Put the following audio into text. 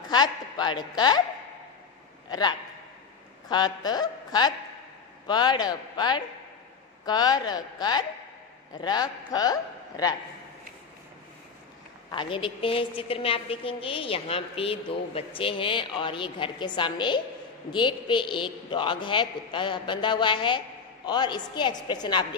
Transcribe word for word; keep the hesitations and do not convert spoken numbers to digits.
खत पढ़कर रख, खत खत पढ़ पढ़ कर कर रख रख। आगे देखते हैं, इस चित्र में आप देखेंगे यहाँ पे दो बच्चे हैं और ये घर के सामने गेट पे एक डॉग है, कुत्ता बंधा हुआ है और इसके एक्सप्रेशन आप।